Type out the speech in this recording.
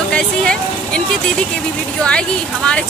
कैसी है, इनकी दीदी की भी वीडियो आएगी हमारे।